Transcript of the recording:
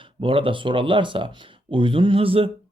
Bu arada sorarlarsa uydunun hızı.